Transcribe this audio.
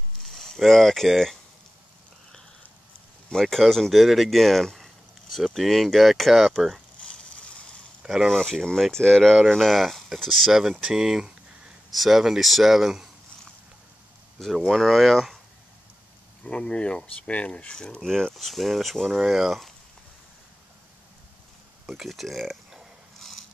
Okay. My cousin did it again, except he ain't got copper. I don't know if you can make that out or not. It's a 1777. Is it a one real? One real, Spanish, yeah. Yeah, Spanish one real. Look at that.